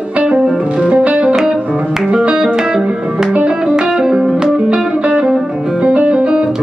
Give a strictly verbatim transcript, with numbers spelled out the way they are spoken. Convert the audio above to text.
(no speech)